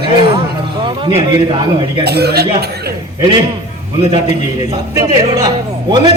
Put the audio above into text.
ഇനി അങ്ങനെ താങ്ങ് മേടിക്കാൻ വയ്യ. എടി, ഒന്ന് സത്യം ചെയ്യില്ലേ? സത്യം ചെയ്തോടാ. ഒന്ന്.